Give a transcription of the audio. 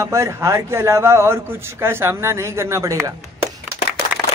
पर हार के अलावा और कुछ का सामना नहीं करना पड़ेगा।